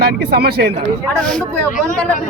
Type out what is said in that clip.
దానికి సమస్య ఏంది? ఆడ రెండు బోన్కల్లో.